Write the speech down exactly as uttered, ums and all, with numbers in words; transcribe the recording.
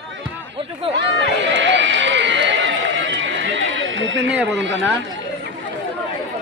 Movement नहीं है बोलूँ का ना।